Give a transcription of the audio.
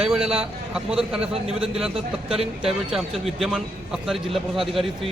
त्यावेळेला आत्मदहन करण्यासाठी निवेदन दिल्यानंतर तत्कालीन त्यावेळचे आमचे विद्यमान असणारे जिल्हा पुरवठा अधिकारी श्री.